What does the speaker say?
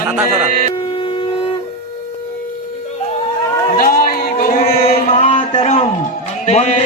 Mataram.